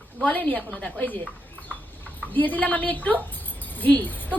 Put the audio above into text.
গলেনি এখনো, দেখো এই যে দিয়ে দিলাম আমি একটু ঘি। তো।